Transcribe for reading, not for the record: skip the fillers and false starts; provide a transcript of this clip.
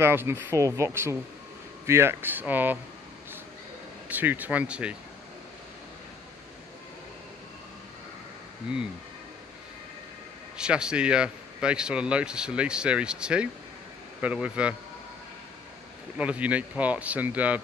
2004 Vauxhall VXR 220. Chassis based on a Lotus Elise Series 2, but with a lot of unique parts and